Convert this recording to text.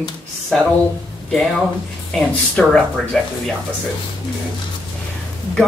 Settle down and stir up are exactly the opposite.